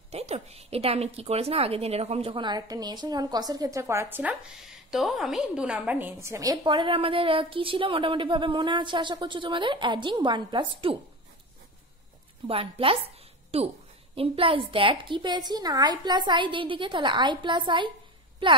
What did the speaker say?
তাই তো? এটা আমি কি করেছিলাম আগের দিন, এরকম যখন আরেকটা নিয়ে এসেছিলাম, যখন কসের ক্ষেত্রে করাচ্ছিলাম, তো আমি 2 নাম্বার নিয়ে নিয়েছিলাম। এরপরের আমাদের কি ছিল মোটামুটিভাবে মনে আছে আশা করছি তোমাদের, adding 1 plus 2, 1 plus 2 implies that কি পেয়েছি না I plus I দিকে, তাহলে I plus I.